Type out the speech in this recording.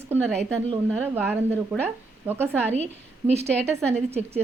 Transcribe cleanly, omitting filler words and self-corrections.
చేసుకున్న రైతన్నులు ఉన్నారో వారందరూ కూడా ఒకసారి మీ స్టేటస్ అనేది చెక్.